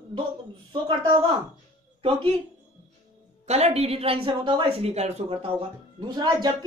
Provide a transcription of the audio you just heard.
Show करता होगा, क्योंकि colour DD transition होता होगा इसलिए कलर शो करता होगा। दूसरा है जबकि।